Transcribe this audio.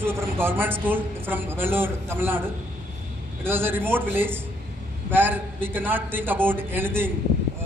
From government school from Vellore, Tamil Nadu. It was a remote village where we cannot think about anything.